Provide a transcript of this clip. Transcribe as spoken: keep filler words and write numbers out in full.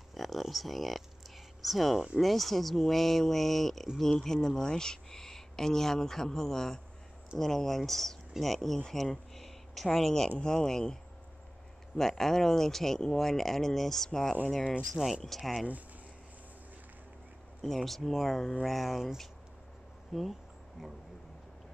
That looks like it. So this is way, way deep in the bush, and you have a couple of little ones that you can try to get going. But I would only take one out of this spot where there's like ten. There's more around. Hmm? More white ones up there.